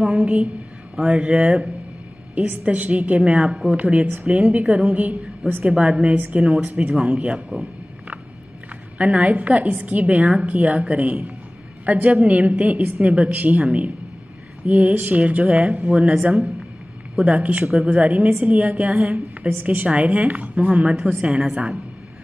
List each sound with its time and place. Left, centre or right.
0.0 s a woman's voice: right
6.4 s a woman's voice: centre
8.9 s a woman's voice: right
17.2 s a woman's voice: right